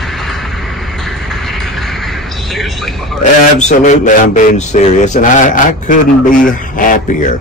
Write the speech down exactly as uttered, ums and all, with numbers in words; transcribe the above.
Seriously, Mark? Absolutely, I'm being serious, and I, I couldn't be happier.